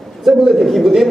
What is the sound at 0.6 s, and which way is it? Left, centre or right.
Speech, centre.